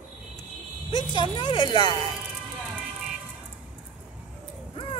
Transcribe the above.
Bitch, I know that lie.